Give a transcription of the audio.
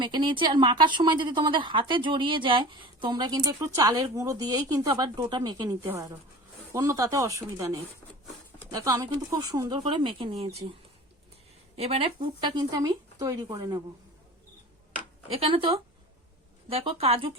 মেখে নিয়েছি। আর মাখার সময় যদি তোমাদের হাতে জড়িয়ে যায়, তোমরা কিন্তু একটু চালের গুঁড়ো দিয়েই কিন্তু আবার ডোটা মেখে নিতে পারো, কোনো তাতে অসুবিধা নেই। দেখো আমি কিন্তু খুব সুন্দর করে মেখে নিয়েছি। এবারে পুরটা কিন্তু আমি তৈরি করে নেব। এখানে তো দেখো কাজু।